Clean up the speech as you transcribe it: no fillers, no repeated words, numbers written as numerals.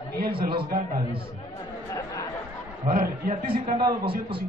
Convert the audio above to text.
Ni él se los gana, dice. Órale, y a ti sí te han dado 250.